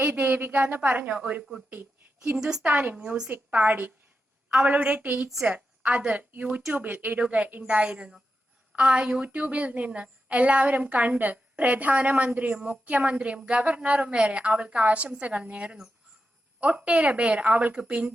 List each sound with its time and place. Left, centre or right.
0.0 s a woman's voice: right
12.5 s a woman's voice: centre
12.8 s a woman's voice: right